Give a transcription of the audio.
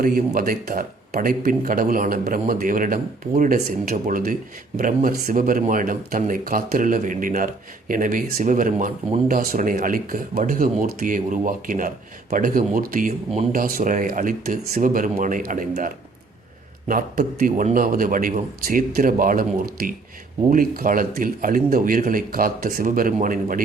வதைத்தார். படைப்பின் கடவுளான பிரம்ம தேவரிடம் போரிட சென்ற பொழுது பிரம்மர் சிவபெருமானிடம் தன்னை காத்திருள வேண்டினார். எனவே சிவபெருமான் முண்டாசுரனை அழிக்க வடுகமூர்த்தியை உருவாக்கினார். வடுகமூர்த்தியும் முண்டாசுரரை அழித்து சிவபெருமானை அடைந்தார். 41வது வடிவம் சேத்திர பாலமூர்த்தி. ஊழி காலத்தில் அழிந்த உயிர்களை காத்த சிவபெருமானின்